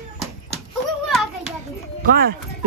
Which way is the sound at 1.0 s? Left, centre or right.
Centre.